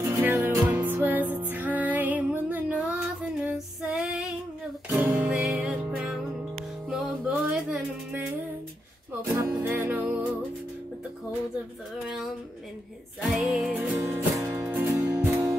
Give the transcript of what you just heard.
Now there once was a time when the Northerners sang of a king they had crowned, more boy than a man, more pup than a wolf, with the cold of the realm in his eyes.